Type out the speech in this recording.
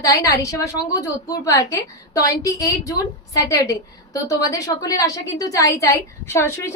তাই নারী সেবা সংঘ যোধপুর পার্কে 28 জুন স্যাটারডে। তো তোমাদের সকলের আশা কিন্তু চাই চাই সরাসরি।